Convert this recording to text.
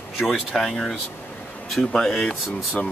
Joist hangers, 2x8s, and some